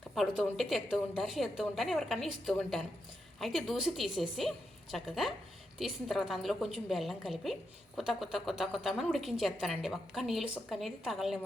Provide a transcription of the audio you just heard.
పడుతూ ఉంటే తెత్తూ ఉంటారు, చేస్తూ ఉంటాను, ఎవరికన్నా ఇస్తూ ఉంటాను. అయితే దూసి తీసేసి చక్కగా తీసిన తర్వాత అందులో కొంచెం బెల్లం కలిపి కొత్త కొత్త కొత్త కొత్త అని ఉడికించేస్తానండి. ఒక్క నీళ్ళు సుక్క అనేది తగలనివ్వను.